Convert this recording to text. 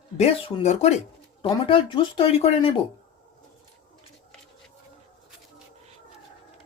বেশ সুন্দর করে টমেটোর জুস তৈরি করে নেব।